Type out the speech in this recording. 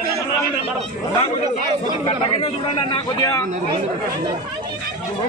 చూడండి అన్న కొద్దిగా.